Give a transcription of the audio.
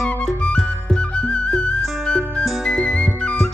(no speech)